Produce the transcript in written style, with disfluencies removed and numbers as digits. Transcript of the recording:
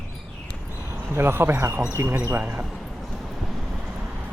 เดี๋ยวเราเข้าไปหาของกินกันดีกว่านะครับ